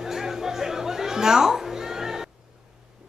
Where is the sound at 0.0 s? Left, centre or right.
Centre.